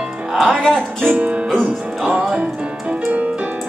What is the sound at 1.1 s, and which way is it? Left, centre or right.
Music, right.